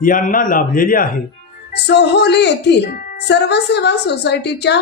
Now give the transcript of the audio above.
यांना लाभलेली आहे. सोहोली येथील सर्वसेवा सोसायटीच्या.